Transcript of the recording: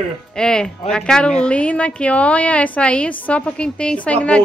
É, a Carolina que olha, essa aí só pra quem tem sangue na